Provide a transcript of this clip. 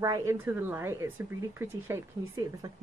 Right into the light. It's a really pretty shape. Can you see it? There's like a